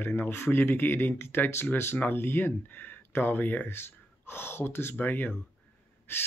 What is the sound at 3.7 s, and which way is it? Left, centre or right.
Speech, left.